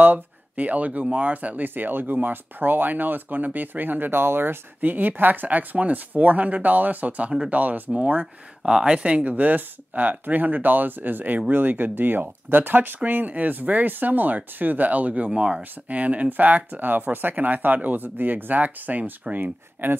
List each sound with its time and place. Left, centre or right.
0.0 s speech: right
1.7 s speech: right; by 9.2 s centre
9.2 s speech: right